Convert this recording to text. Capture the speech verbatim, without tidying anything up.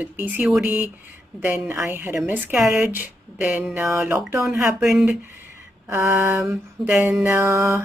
P C O D, then I had a miscarriage, then uh, lockdown happened, um, then uh,